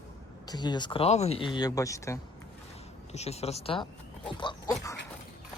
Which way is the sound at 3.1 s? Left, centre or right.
Centre.